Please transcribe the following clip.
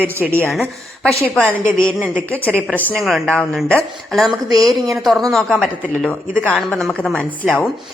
ഒരു ചെടിയാണ്. പക്ഷേ ഇപ്പോൾ അതിന്റെ വേരിന് എന്തൊക്കെയോ ചെറിയ പ്രശ്നങ്ങൾ ഉണ്ടാവുന്നുണ്ട്. അല്ല, നമുക്ക് വേരിങ്ങനെ തുറന്നു നോക്കാൻ പറ്റത്തില്ലല്ലോ. ഇത് കാണുമ്പോൾ നമുക്കത് മനസ്സിലാവും.